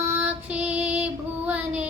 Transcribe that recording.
Kamakshi Bhuvane.